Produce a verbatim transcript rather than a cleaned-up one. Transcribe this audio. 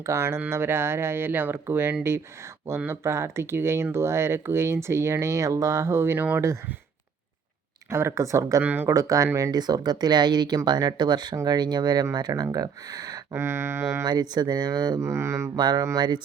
കാണുന്നവരാരായാലും അവർക്ക് വേണ്ടി ഒന്ന് പ്രാർത്ഥിക്കുകയും ദുആ ഇരക്കുകയും ചെയ്യണേ അള്ളാഹുവിനോട്. അവർക്ക് സ്വർഗം കൊടുക്കാൻ വേണ്ടി. സ്വർഗത്തിലായിരിക്കും പതിനെട്ട് വർഷം കഴിഞ്ഞവരെ മരണം മരിച്ചതിന് മരിച്ച.